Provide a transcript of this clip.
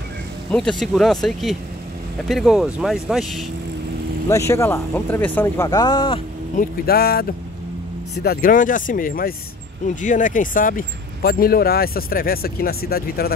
Muita segurança aí que é perigoso, mas nós chega lá. Vamos atravessando devagar, muito cuidado. Cidade grande é assim mesmo, mas um dia, né, quem sabe, pode melhorar essas travessas aqui na cidade de Vitória da